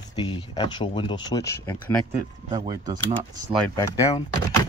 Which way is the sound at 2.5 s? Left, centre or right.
Centre.